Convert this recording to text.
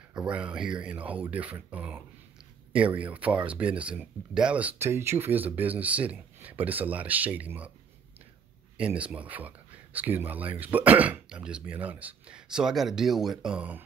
Around here in a whole different area as far as business. And Dallas, tell you the truth, is a business city, but it's a lot of shady muck in this motherfucker. Excuse my language, but I'm just being honest. So I got to deal with